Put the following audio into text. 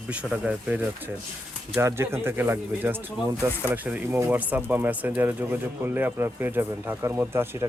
2400 টাকায় পেয়ে যাচ্ছেন। যার যেখান থেকে লাগবে just Mumtaz collection imo, WhatsApp বা মেসেঞ্জারে যোগাযোগ করলে আপনারা পেয়ে যাবেন। ঢাকার মধ্যে 80 টাকা।